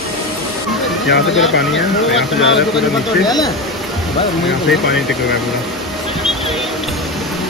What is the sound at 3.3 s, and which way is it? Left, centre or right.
Speech, centre.